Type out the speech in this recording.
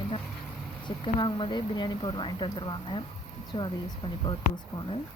Chicken வாங்கும்போதே biryani powder வாங்கிட்டு வந்துடுவாங்க. So அதை யூஸ் பண்ணிப்போம் ஒரு 2 ஸ்பூனு.